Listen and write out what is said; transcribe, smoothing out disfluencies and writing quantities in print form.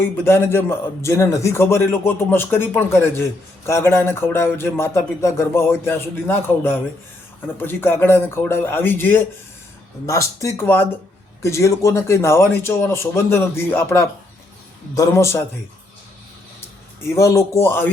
બધાને જેને નથી ખબર એ લોકો તો મશ્કરી પણ કરે છે, કાગડાને ખવડાવે છે. માતા પિતા ઘરમાં હોય ત્યાં સુધી ના ખવડાવે અને પછી કાગડાને ખવડાવે. આવી જે નાસ્તિકવાદ કે જે લોકોને કંઈ નાહવા નીચોવાનો સંબંધ નથી આપણા ધર્મ સાથે, એવા લોકો આવી.